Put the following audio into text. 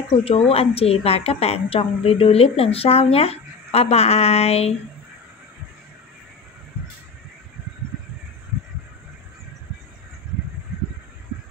Cô chú, anh chị và các bạn trong video clip lần sau nhé. Bye bye.